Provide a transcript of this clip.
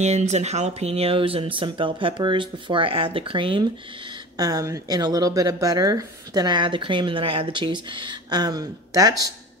Onions and jalapenos and some bell peppers before I add the cream, and a little bit of butter. Then I add the cream and then I add the cheese. That's